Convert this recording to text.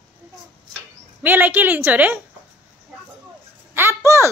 Malayi के लिन्छौ अरे? एप्पल।